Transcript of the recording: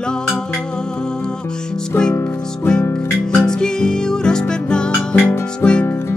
Squeak, squeak, σκιούρος περνά. Squeak.